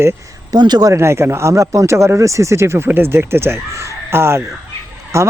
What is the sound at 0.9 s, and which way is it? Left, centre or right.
Speech, right.